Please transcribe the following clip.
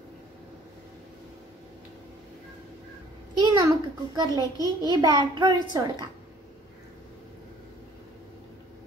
ഇനി നമുക്ക് കുക്കറിലേക്ക് ഈ ബാറ്റർ ഒഴിച്ചു കൊടുക്കാം.